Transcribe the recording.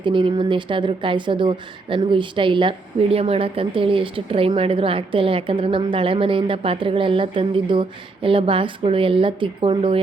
ನಿಮ್ಮನ್ನು ಎಷ್ಟಾದರೂ ಕಾಯಿಸೋದು ನನಗೂ ಇಷ್ಟ ಇಲ್ಲ. ವಿಡಿಯೋ ಮಾಡೋಕ್ಕಂತೇಳಿ ಎಷ್ಟು ಟ್ರೈ ಮಾಡಿದರೂ ಆಗ್ತಾಯಿಲ್ಲ. ಯಾಕಂದರೆ ನಮ್ದು ಹಳೆ ಮನೆಯಿಂದ ಪಾತ್ರೆಗಳೆಲ್ಲ ತಂದಿದ್ದು, ಎಲ್ಲ ಬಾಕ್ಸ್ಗಳು ಎಲ್ಲ ತಿಕ್ಕೊಂಡು.